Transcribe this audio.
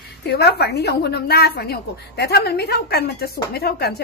ถือว่าฝั่งนี้ของคุณอำนาจฝั่งนี้ของกบแต่ถ้ามันไม่เท่ากันมันจะสุกไม่เท่ากันใช่